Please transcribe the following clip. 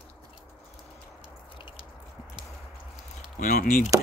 We don't need